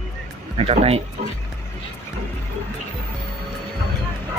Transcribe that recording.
ၼႂ်းၵမ်းၼႆႉ။